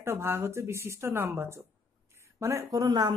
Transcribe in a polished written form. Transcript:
একটা ভাগ হচ্ছে বিশিষ্ট নামবাচক, মানে কোনো নাম।